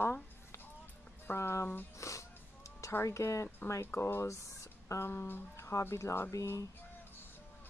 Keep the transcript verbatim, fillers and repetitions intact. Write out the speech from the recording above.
From Target, Michael's, um, Hobby Lobby.